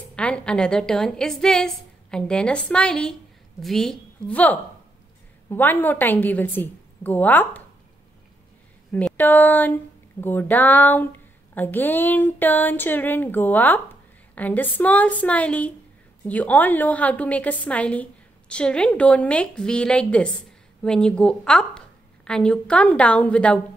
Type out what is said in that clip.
And another turn is this. And then a smiley. V, V. One more time we will see. Go up, make turn, go down, again turn children, go up and a small smiley. You all know how to make a smiley. Children, don't make V like this. When you go up and you come down without